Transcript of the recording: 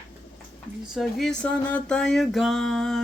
Gisa-gisa na tayo, guys.